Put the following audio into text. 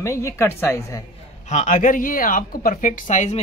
में ये cut size है। हाँ, अगर ये आपको परफेक्ट साइज में।